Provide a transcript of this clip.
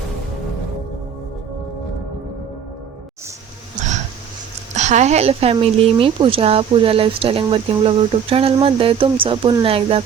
Hi hello family, me Pooja, Pooja lifestyle and working blog YouTube चॅनलमध्ये तुमचं पुन्हा एकदा.